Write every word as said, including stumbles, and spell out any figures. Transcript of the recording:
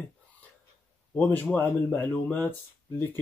ومجموعة من المعلومات اللي.